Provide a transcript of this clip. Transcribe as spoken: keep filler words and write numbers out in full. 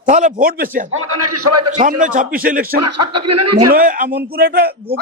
তাহলে ভোট বেশি আসবে। সামনে ছাব্বিশে ইলেকশন, মনে হয় এমন কোনো একটা।